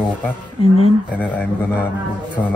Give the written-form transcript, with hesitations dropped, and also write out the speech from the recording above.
And then? And then I'm gonna turn.